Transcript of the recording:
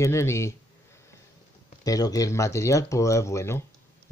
Vienen y... Pero que el material pues es bueno.